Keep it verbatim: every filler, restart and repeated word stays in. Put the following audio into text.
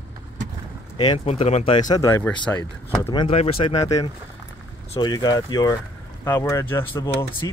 And punta naman tayo sa driver's side. So ito naman yung driver's side natin. So you got your power adjustable seat.